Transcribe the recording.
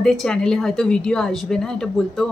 চ্যানেলে হয়তো ভিডিও আসবে না, এটা বলতেও।